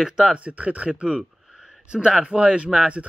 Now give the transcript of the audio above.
Hectares, c'est très très peu. لازم تعرفوها يا جماعة, c'est.